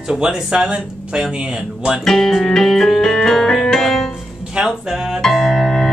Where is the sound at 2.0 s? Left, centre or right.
Centre.